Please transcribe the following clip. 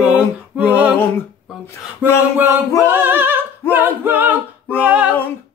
Wrong, wrong, wrong, wrong, wrong, wrong, wrong, wrong, wrong.